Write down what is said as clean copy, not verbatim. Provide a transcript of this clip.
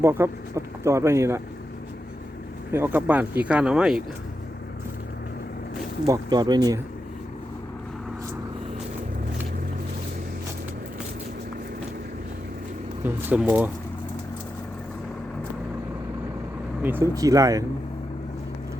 บอกครับเอาจอดไว้นี่ละ ไม่เอากลับบ้านขี่ข้านเอามาอีก บอกจอดไว้นี่ สมโบ นี่ซุ้มขี่ไล่